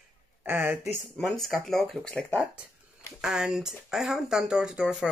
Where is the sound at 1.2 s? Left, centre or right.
Centre.